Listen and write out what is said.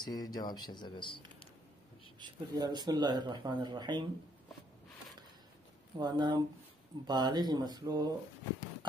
جواب شزدے بیاس۔ شکریہ۔ بسم اللہ الرحمن الرحیم۔ وانا بالغی مسئلو۔